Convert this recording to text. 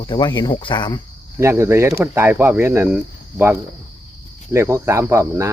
แต่ว่าเห็น63 ย่างขึ้นไปเห็นคนตายพร้อมเห็นนั่นบอกเลข63พร้อมนะ